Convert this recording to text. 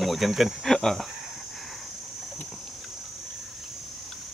Ngồi trên kinh.